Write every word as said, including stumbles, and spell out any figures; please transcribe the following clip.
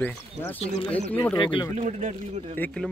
यहाँ से एक किलोमीटर एक किलोमीटर, डेढ़ किलोमीटर। एक किलोमीटर।